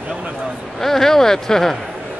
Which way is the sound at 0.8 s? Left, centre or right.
Centre.